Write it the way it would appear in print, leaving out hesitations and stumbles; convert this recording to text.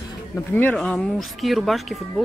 Например, мужские рубашки, футболки.